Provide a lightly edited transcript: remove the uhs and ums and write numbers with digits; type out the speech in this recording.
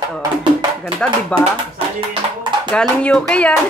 Oh, ganda, di ba? Galing UK yan.